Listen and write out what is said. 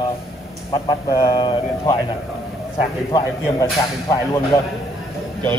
Bắt điện thoại này, sạc điện thoại, kiêm cả sạc điện thoại luôn cơ. Chở.